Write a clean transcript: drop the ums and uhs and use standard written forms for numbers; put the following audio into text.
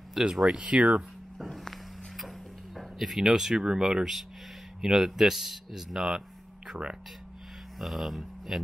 Is right here. If you know Subaru motors, you know that this is not correct. And